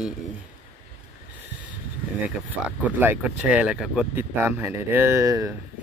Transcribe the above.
ຈັ່ງໃດກໍຝາກກົດໄລກົດແຊ ແລ້ວກໍກົດຕິດຕາມໃຫ້ແດ່ເດີ.